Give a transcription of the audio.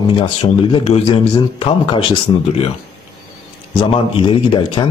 Kombinasyonlarıyla gözlerimizin tam karşısında duruyor. Zaman ileri giderken.